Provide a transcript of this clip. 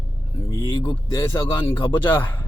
미국 대사관 가보자.